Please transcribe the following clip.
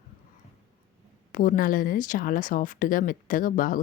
పూర్ణాలు అనేది చాలా సాఫ్ట్గా మెత్తగా బాగా.